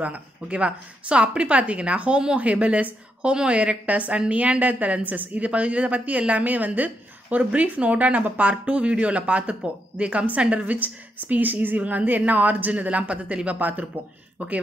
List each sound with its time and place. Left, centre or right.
0.0 s a woman's voice: right